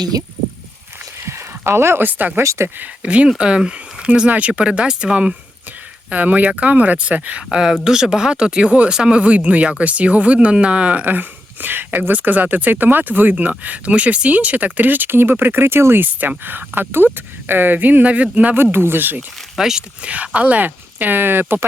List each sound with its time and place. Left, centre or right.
1.2 s a sound: right
2.0 s speech: right
2.4 s speech: right
2.7 s speech: right
18.5 s speech: right
19.5 s speech: centre
20.0 s speech: right